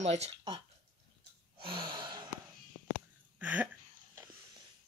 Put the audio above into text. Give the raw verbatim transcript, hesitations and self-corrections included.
Much. Ah.